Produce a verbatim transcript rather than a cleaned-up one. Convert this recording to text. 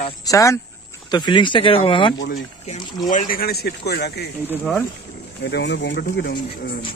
শান, তোর ফিলিংসটা কিরকম এখন? বলে দিই। মোবাইলটা এখানে সেট করে রাখে। এইটা ধর, এটা মধ্যে বোমটা ঢুকি।